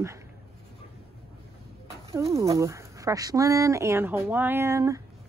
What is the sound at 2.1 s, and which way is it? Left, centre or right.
Speech, centre.